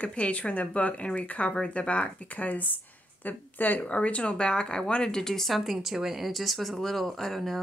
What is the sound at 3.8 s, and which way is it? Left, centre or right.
Speech, left.